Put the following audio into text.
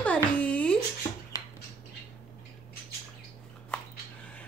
Buddy.